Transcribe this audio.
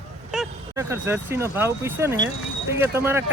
ખરેખર જર્સીનો ભાવ પૂછ્યો ને તો કે તમારા.